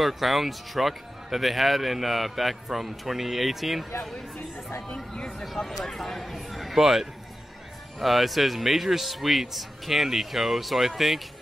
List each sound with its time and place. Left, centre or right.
0.0 s speech: centre
4.8 s speech: left
5.4 s speech: centre